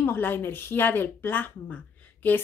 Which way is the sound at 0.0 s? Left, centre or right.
Left.